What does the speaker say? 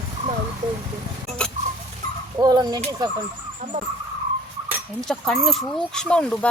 ಎಂಚ ಕಣ್ಣು ಸೂಕ್ಷ್ಮ ಉಂಡು.